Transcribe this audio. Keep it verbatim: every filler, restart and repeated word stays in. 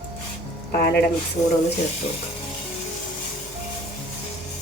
പാലട മിക്സും കൂടെ ഒന്ന് ചേർത്ത് കൊടുക്കാം.